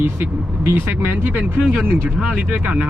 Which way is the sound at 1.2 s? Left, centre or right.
Right.